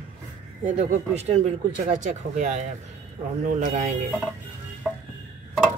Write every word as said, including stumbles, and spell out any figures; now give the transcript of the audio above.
ये देखो पिस्टन बिल्कुल चकाचक हो गया है। अब हम लोग लगाएंगे।